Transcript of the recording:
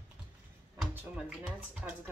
هانتوما البنات هاد.